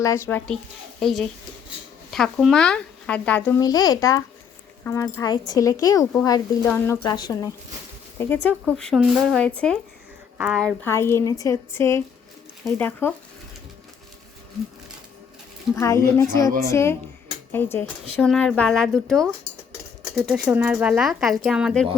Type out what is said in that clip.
Glass বাটি। এই যে ঠাকুমা আর দাদু মিলে এটা আমার ভাইয়ের ছেলেকে উপহার দিল অন্নপ্রাশনে। দেখেছো, খুব সুন্দর হয়েছে। আর ভাই এনেছে হচ্ছে, এই দেখো ভাই এনেছে হচ্ছে এই যে সোনার বালা, দুটো দুটো সোনার বালা। কালকে আমাদের।